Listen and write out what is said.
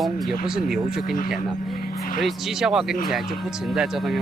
也不是牛去耕田了，所以机械化耕田就不存在这方面。